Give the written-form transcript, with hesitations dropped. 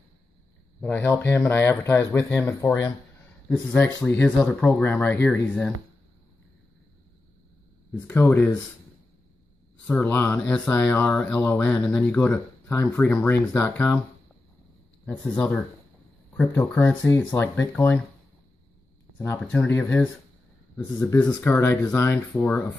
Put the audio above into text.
But I help him and I advertise with him and for him. This is actually his other program right here he's in. His code is Sirlon, Sirlon, and then you go to timefreedomrings.com. That's his other cryptocurrency. It's like Bitcoin. It's an opportunity of his. This is a business card I designed for a